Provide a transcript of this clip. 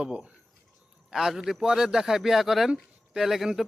হবো। আর যদি পরের দেখায় বিয়া করেন তাহলে কিন্তু।